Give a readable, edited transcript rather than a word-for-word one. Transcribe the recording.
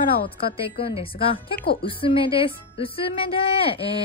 ラーを使っていくんですが、結構薄めです。薄めで、